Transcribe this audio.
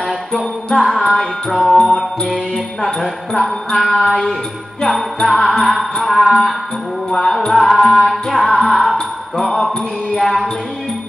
จงได้โปรดเจตนะเถิดพระอายยังกาคาตัวลานยา ก็เพียงนิด